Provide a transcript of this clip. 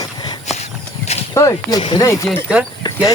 ওই কি হচ্ছে রে, কি হচ্ছে তোর? কি?